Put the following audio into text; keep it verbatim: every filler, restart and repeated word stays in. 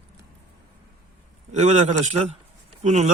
Evet arkadaşlar, bununla.